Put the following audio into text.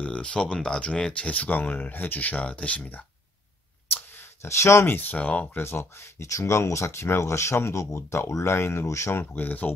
수업은 나중에 재수강을 해 주셔야 되십니다. 자, 시험이 있어요. 그래서 이 중간고사, 기말고사 시험도 모두 다 온라인으로 시험을 보게 돼서.